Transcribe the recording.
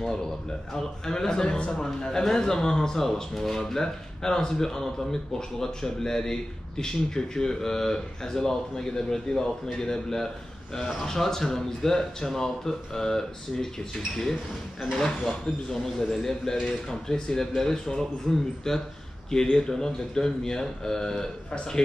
Ola bilər. Əməliyyat zamanı hansı ağırlaşmalar ola bilər? Hər hansı bir anatomik boşluğa düşə bilərik, dişin kökü əzələ altına gedə bilər, dil altına gedə bilər. Aşağı çənəmizdə çənəaltı sinir keçir ki, əməliyyat vaxtı biz onu zədələyə bilərik, kompressiya eləyə bilərik, sonra uzun müddət geriyə dönən və dönməyən.